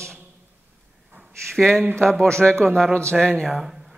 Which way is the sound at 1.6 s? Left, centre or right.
Centre.